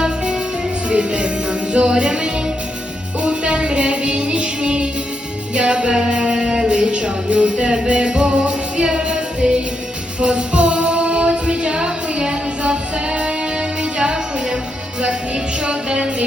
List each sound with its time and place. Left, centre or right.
0.9 s music: right
15.6 s music: right